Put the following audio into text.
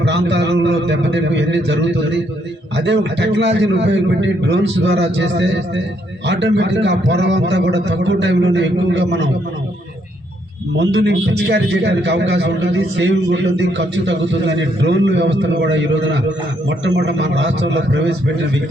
ప్రాంతాలలో దెబ్బతింటూ ఇవన్నీ జరుగుతుంది. అదే ఒక టెక్నాలజీని ఉపయోగపెట్టి డ్రోన్స్ ద్వారా చేస్తే ఆటోమేటిక్గా ఆ పొలం అంతా కూడా తక్కువ టైంలోనే ఎక్కువగా మనం మందుని పిచికారీ చేయడానికి అవకాశం ఉంటుంది, సేవింగ్ ఉంటుంది, ఖర్చు తగ్గుతుందని డ్రోన్ల వ్యవస్థను కూడా ఈ రోజున మొట్టమొదట మన రాష్ట్రంలో ప్రవేశపెట్టిన వ్యక్తి.